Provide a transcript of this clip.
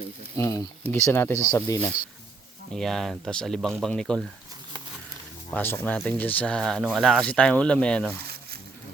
Gisa natin sa sardinas. Ayan, tapos alibangbang, Nicole. Pasok natin dyan sa ano, ala kasi tayong ulam eh, ano.